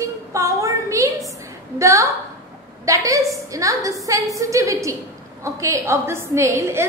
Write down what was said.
Power means that is, you know, the sensitivity, okay, of the snail.